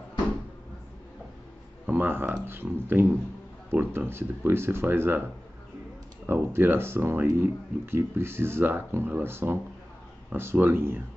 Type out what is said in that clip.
Amarrados, não tem importância. Depois você faz a alteração aí do que precisar com relação à sua linha.